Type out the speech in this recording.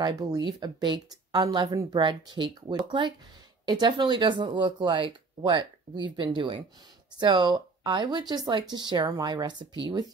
I believe a baked unleavened bread cake would look like. It definitely doesn't look like what we've been doing. So I would just like to share my recipe with